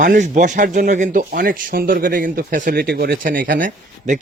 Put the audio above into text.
মানুষ বসার জন্য কিন্তু অনেক সুন্দর করে কিন্তু ফ্যাসিলিটি করেছেন এখানে।